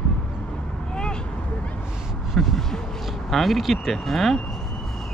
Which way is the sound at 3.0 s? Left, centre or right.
Centre.